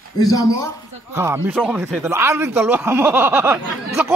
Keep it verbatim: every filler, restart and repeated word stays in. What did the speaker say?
Izamo? Kha mi song khom thei ta lo an ring ta lo mo.